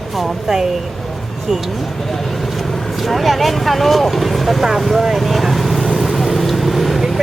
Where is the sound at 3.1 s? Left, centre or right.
Centre.